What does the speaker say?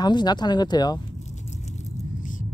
한 번씩 나타나는 것 같아요.